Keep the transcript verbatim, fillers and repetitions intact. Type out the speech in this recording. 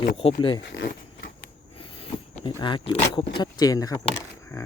อยู่ครบเลย เม็ดอาร์คอยู่ครบชัดเจนนะครับผม